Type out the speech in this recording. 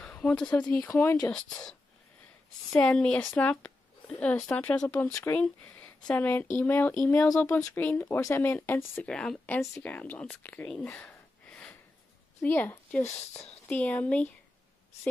Want to 50 coin, just send me a Snapchat up on screen, send me an email, email's up on screen, or send me an Instagram, Instagram's on screen. So yeah, just DM me.